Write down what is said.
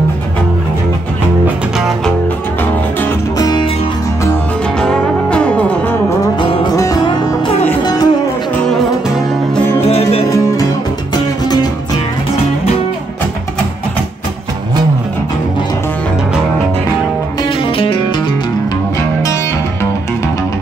(no speech)